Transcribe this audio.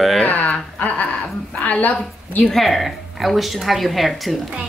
Yeah, I love your hair. I wish to have your hair too.